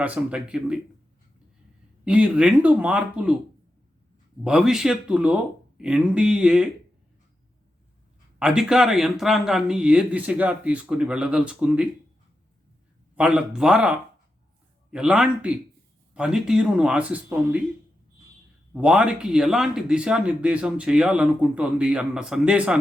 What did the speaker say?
అవకాశం దక్కింది. ఈ రెండు మార్పులు భవిష్యత్తులో ఎన్డీఏ అధికార యంత్రాంగాన్ని ఏ దిశగా తీసుకుని వెళ్ళదలుచుకుంది, వాళ్ళ ద్వారా ఎలాంటి పనితీరును ఆశిస్తోంది, వారికి ఎలాంటి దిశానిర్దేశం చేయాలనుకుంటోంది అన్న సందేశాన్ని.